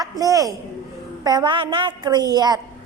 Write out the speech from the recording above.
Ugly แปลว่าน่าเกลียด